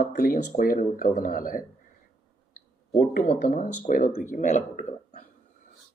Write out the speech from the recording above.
எல்லாத்துலேயும் ஸ்கொயர் இருக்கிறதுனால ஒட்டு மொத்தமாக ஸ்கொயரை தூக்கி மேலே போட்டுக்கலாம்.